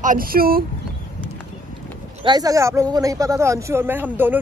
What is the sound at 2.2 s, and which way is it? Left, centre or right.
Speech, centre.